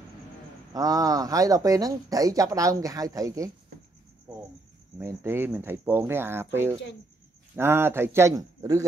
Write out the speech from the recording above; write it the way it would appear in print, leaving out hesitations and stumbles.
អហើយដល់ពេលហ្នឹងត្រីចាប់ដើមគេហៅត្រីគេ ពង មែនទេមិនត្រីពងទេអាពេល ណាត្រីចេញឬ។